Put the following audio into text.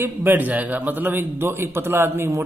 बैठ जाएगा। मतलब एक पतला आदमी।